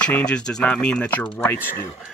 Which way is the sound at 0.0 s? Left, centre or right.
Centre.